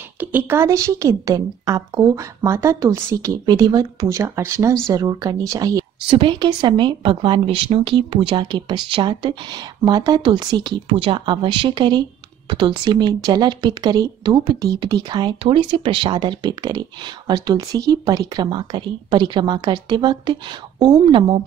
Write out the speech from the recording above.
कि एकादशी के दिन आपको माता तुलसी की विधिवत पूजा अर्चना जरूर करनी चाहिए। सुबह के समय भगवान विष्णु की पूजा के पश्चात माता तुलसी की पूजा अवश्य करें। तुलसी में जल अर्पित करें, धूप दीप दिखाएं, थोड़े से प्रसाद अर्पित करें और तुलसी की परिक्रमा करें। परिक्रमा करते वक्त ओम नमो।